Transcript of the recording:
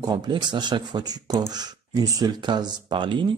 Complexe, à chaque fois tu coches une seule case par ligne.